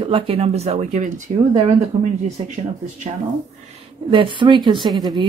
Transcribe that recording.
Lucky numbers that were given to you. They're in the community section of this channel. They're 3 consecutive.